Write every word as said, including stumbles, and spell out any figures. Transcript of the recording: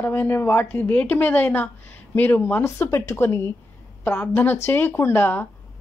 వాటి వేటి మీదైనా మీరు మనస్సు పెట్టుకొని ప్రార్థన చేయకుండా.